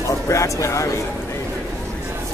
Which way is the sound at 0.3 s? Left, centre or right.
Left.